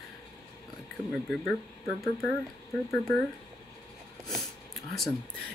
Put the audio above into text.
Come here, burr, burr, burr, burr, burr, burr, burr. Awesome.